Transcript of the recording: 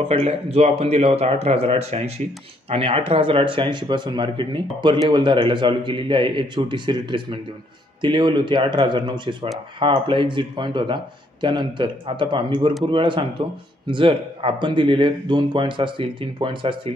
पकडला, जो आपण दिला होता 18,880 आणि 18,880 पासून मार्केटने अप्पर लेवल धरायला चालू केलेली आहे एक छोटीशी रिट्रेसमेंट देऊन. ती लेवल होती 18,916. हा आपला एक्झिट पॉईंट होता. त्यानंतर आता पहा, मी भरपूर वेळा सांगतो, जर आपण दिलेले 2 पॉईंट्स असतील, 3 पॉईंट्स असतील.